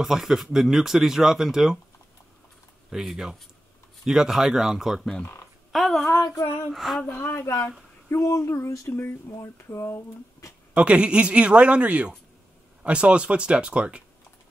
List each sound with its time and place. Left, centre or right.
0.0 s speech: centre
2.9 s speech: centre
6.2 s female singing: left
6.7 s speech: centre
7.1 s speech: left
8.1 s speech: left
10.7 s speech: right